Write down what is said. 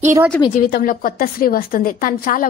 ఈ రోజు మీ జీవితంలో కొత్త స్త్రీ వస్తుంది. తను చాలా